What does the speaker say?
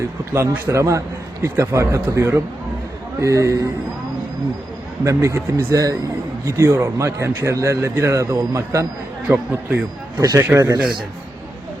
Kutlanmıştır ama ilk defa katılıyorum. Memleketimize gidiyor olmak, hemşerilerle bir arada olmaktan çok mutluyum. Çok Teşekkür ederiz. Ederim.